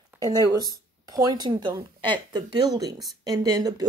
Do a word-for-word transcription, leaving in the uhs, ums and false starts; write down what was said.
And they was pointing them at the buildings, and then the